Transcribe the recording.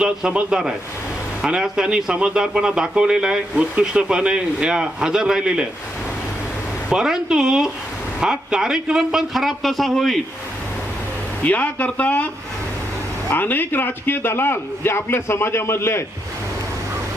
समजदार आहे आणि आज त्यांनी समजदारपणा दाखवलेला आहे, उत्कृष्टपणे या हजर राहिलेले आहेत. परंतु हा कार्यक्रम पण खराब कसा होईल याकरता अनेक राजकीय दलाल जे आपल्या समाजामधले आहेत.